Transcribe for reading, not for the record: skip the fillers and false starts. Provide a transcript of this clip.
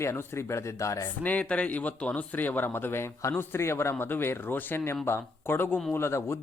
ಅನುಶ್ರೀ ಬೆಳೆದಿದ್ದಾರೆ. ಸ್ನೇಹಿತರೆ, ಇವತ್ತು ಅನುಶ್ರೀಯವರ ಮದುವೆ. ಅನುಶ್ರೀಯವರ ಮದುವೆ ರೋಷನ್ ಎಂಬ ಕೊಡಗು ಮೂಲದ.